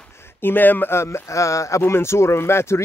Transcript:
Imam Abu Mansur al-Maturidi.